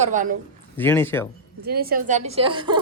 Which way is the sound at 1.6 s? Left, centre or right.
Right.